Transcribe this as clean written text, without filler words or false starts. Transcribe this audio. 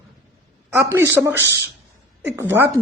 આપની સમક્ષ એક વાત.